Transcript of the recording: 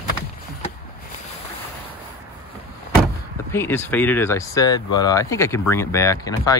The paint is faded, as I said, but I think I can bring it back. And if I